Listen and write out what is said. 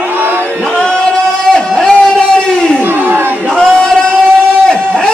नारे हैदरी, नारे।